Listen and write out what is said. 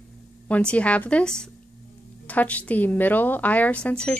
Once you have this, touch the middle IR sensor